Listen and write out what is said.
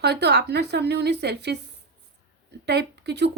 হয়তো আপনার সামনে উনি সেলফিশ টাইপ কিছু।